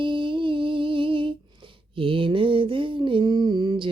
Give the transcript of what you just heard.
எனது நெஞ்ச.